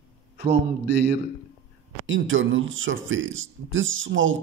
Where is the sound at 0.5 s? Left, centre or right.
Right.